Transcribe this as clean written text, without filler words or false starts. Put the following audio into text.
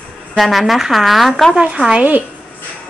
จากนั้นนะคะก็จะใช้